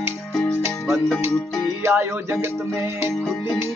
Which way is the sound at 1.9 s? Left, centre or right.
Right.